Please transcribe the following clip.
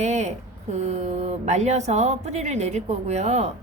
말려서 뿌리를 내릴 거고요.